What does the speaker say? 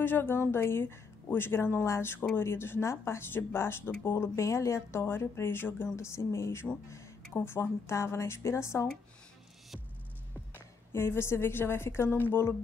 Fui jogando aí os granulados coloridos na parte de baixo do bolo, bem aleatório, para ir jogando assim mesmo, conforme tava na inspiração. E aí você vê que já vai ficando um bolo.